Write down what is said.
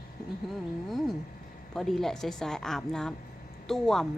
อื้อหือพอดีแหละสายๆอาบน้ำต้วม